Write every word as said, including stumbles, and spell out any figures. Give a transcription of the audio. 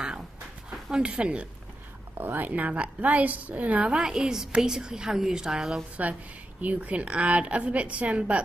Now, on to finish. Alright, now that, that is now that is basically how you use Dialogflow. You can add other bits in, but.